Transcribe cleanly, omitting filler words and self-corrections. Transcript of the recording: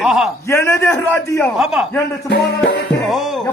எனதே ராஜ்யம் என்று சிம்மாசனத்துக்கு.